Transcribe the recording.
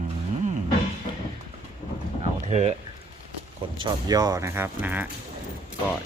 เอาเถอะ คนชอบย่อนะครับนะฮะ ก็